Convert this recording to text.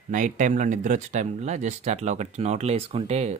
Night టైంలో నిద్ర వచ్చే టైంలో జస్ట్ అట్లా ఒకటి నోట్లో వేసుకుంటే.